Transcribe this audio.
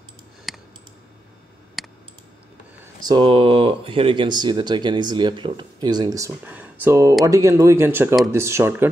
So here you can see that I can easily upload using this one. So what you can do, you can check out this shortcut.